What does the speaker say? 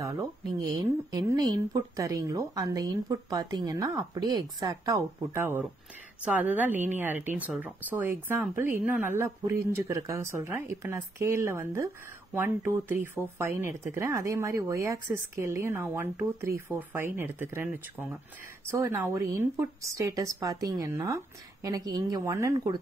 நீங்கள் என்ன இன்புட் தரீங்களோ அந்த இன்புட் பார்த்தீங்கன்னா அப்படியே எக்ஸாக்டாக அவுட்புட்டாக வரும். ஸோ அதுதான் லீனியாரிட்டின்னு சொல்கிறோம். ஸோ எக்ஸாம்பிள் இன்னும் நல்லா புரிஞ்சுக்கிறதுக்காக சொல்கிறேன். இப்போ நான் ஸ்கேலில் வந்து 1 2 3 4 5ன்னு எடுத்துக்கிறேன். அதே மாதிரி ஒய் ஆக்சிஸ் ஸ்கேல்லையும் நான் 1 2 3 4 5ன்னு எடுத்துக்கிறேன்னு வச்சுக்கோங்க. ஸோ நான் ஒரு இன்புட் ஸ்டேட்டஸ் பார்த்தீங்கன்னா எனக்கு இங்கே 1ன்னு.